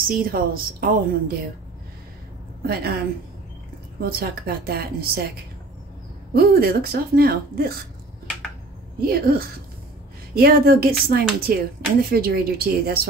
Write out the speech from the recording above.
Seed hulls, all of them do. But we'll talk about that in a sec. Ooh, they look soft now. Ugh. Yeah, ugh. Yeah, they'll get slimy too. In the refrigerator too. That's